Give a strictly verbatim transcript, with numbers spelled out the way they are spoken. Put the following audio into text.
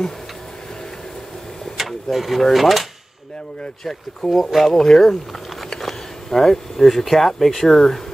Thank you very much. And then we're gonna check the coolant level here. All right, there's your cap. Make sure.